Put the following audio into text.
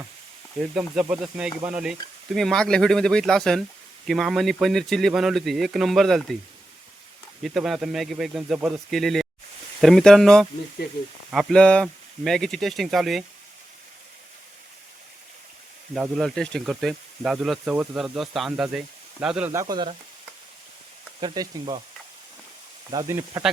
एकदम जबरदस्त मॅगी बनवली. तुम्ही मागल्या व्हिडिओमध्ये बघितलं असेल की मामांनी पनीर चिल्ली बनवली होती, एक नंबर झाली ती. इथं पण आता मॅगी पण एकदम जबरदस्त केलेली आहे. तर मित्रांनो, आपलं मॅगीची टेस्टिंग चालू आहे. दादूला टेस्टिंग करतोय. दादूला चवच जरा जास्त अंदाज आहे. दादूला दाखव जरा, कर टेस्टिंग बा. दादूने फटाक.